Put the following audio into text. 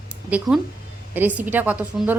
দেখুন রেসিপিটা কত সুন্দর।